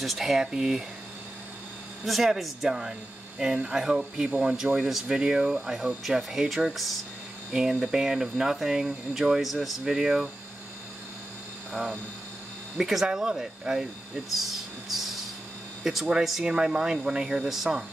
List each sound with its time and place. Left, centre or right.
0.0 s speech: centre
2.0 s speech: centre
4.7 s speech: centre
12.7 s speech: centre
14.3 s a sound: centre
15.8 s speech: centre